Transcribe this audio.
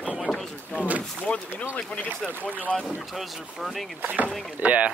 Oh, my toes are gone. More than, you know, like when you get to that point in your life where your toes are burning and tingling and Yeah.